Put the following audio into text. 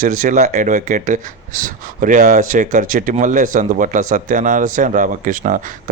Sircilla, advocate Shekhar Chittimalle, Sandubotla Satyanarayana, Ramakrishna.